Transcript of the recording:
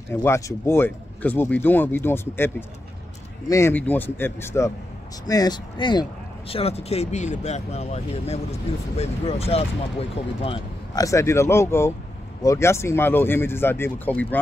And watch your boy. Because what we doing some epic, man, we doing some epic stuff. Man, damn. Shout out to KB in the background right here, man, with this beautiful baby girl. Shout out to my boy Kobe Bryant. I said I did a logo. Well, y'all seen my little images I did with Kobe Bryant.